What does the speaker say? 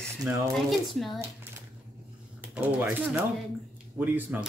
Smell. I can smell it. Oh, I smell. Good. What do you smell?